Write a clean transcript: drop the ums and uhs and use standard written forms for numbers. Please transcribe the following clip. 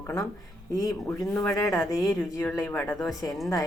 നോക്കണം. ഈ ഉഴുന്നുവടയുടെ അതേ രുചിയുള്ള ഈ വടദോശ എന്തായാലും.